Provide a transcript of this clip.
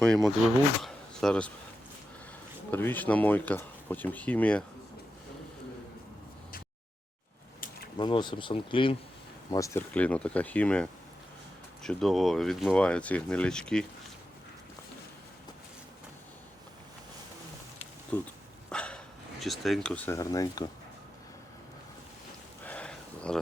Миємо двигун. Зараз первічна мойка, потім хімія. Наносимо санклін, мастер клін, така хімія. Чудово відмиває ці гнилячки. Тут чистенько, все гарненько. Зараз.